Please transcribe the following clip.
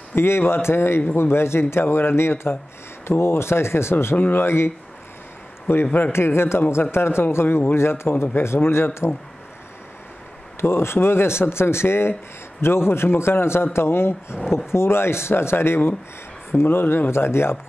यही बात है, कोई भय चिंता वगैरह नहीं होता। तो वो अवस्था इसके सब समझ आ गई। और ये प्रैक्टिकल करता मैं करता रहता हूँ, कभी भूल जाता हूँ तो फिर समझ जाता हूँ। तो सुबह के सत्संग से जो कुछ मैं कहना चाहता हूँ वो पूरा इस आचार्य मनोज ने बता दिया आपको।